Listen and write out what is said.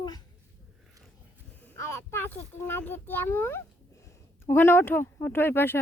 ওখানে ওঠো, ওঠো এই পাশে।